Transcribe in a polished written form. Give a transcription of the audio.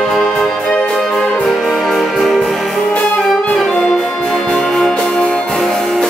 (no speech)